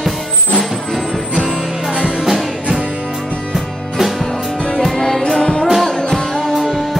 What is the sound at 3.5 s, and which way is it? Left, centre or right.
Music, centre.